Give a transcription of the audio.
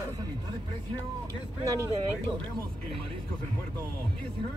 Not even my toes.